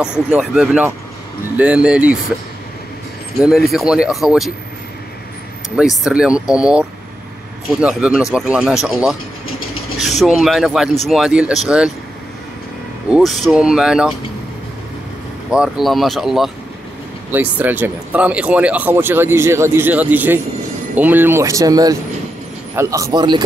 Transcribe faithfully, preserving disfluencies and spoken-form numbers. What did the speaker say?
خوتنا وحبابنا لا ماليف، لا ماليف اخواني اخواتي، الله يستر لهم الأمور. خوتنا وحبابنا تبارك الله ما شاء الله، شفتوهم معنا في واحد المجموعة ديال الأشغال وشفتوهم معنا بارك الله ما شاء الله، الله يستر على الجميع. الترام اخواني اخواتي غادي يجي غادي يجي غادي يجي، ومن المحتمل على الأخبار اللي.